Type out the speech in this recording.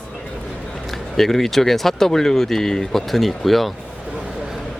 예, 그리고 이쪽엔 4WD 버튼이 있고요.